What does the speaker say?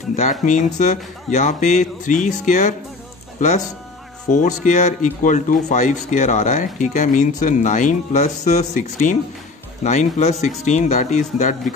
That means यहाँ पे 3 square plus 4 square equal to 5 square आ रहा है, ठीक है। Means 9 plus 16, 9 plus 16 that